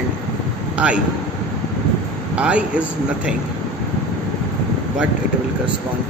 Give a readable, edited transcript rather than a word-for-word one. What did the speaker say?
I is nothing but it will correspond.